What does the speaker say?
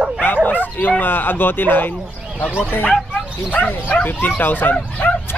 Tapos yung Agote line, Agote, 15. 15,000.